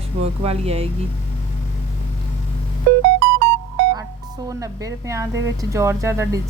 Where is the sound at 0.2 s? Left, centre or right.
Right.